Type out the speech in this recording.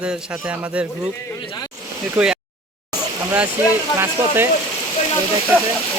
সাথে আমাদের গ্রুপ। আমরা আছি মাঝপথে, এই দেখতেছেন।